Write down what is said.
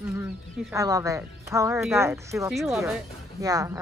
I love it. Tell her that she looks cute. Do you love it? Yeah.